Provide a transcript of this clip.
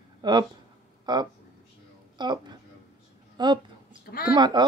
Up, up, up, up. Come on. Come on, up.